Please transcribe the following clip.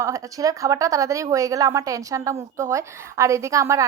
ছেলের খাবারটা তাড়াতাড়ি হয়ে গেলে আমার টেনশানটা মুক্ত হয়। আর এদিকে আমার।